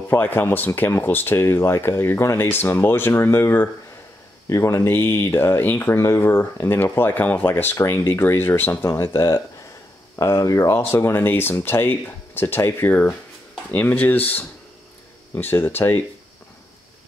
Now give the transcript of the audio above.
Probably come with some chemicals too, like you're going to need some emulsion remover, you're going to need ink remover, and then it'll probably come with like a screen degreaser or something like that. You're also going to need some tape to tape your images. You can see the tape.